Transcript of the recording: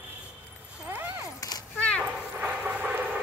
हाँ।